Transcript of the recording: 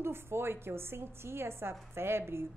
Quando foi que eu senti essa febre?